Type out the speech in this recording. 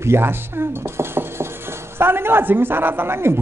Biasa. Saniki lajeng syaratan nanging.